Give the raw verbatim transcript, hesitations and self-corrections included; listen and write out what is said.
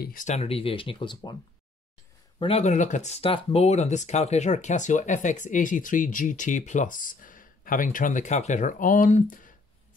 Standard deviation equals one. We're now going to look at stat mode on this calculator, Casio F X eighty-three G T Plus. Having turned the calculator on,